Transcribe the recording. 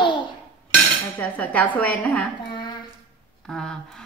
Chào Suen đó hả? À.